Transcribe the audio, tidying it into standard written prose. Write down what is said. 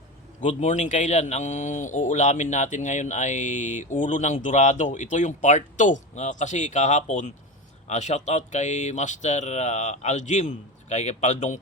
Good morning, Kailan. Ang uulamin natin ngayon ay ulo ng dorado. Ito yung part 2. Kasi kahapon, shout out kay Master Aljim, kay Paldong.